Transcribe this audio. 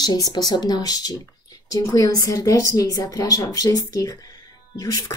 Sposobności. Dziękuję serdecznie i zapraszam wszystkich już wkrótce.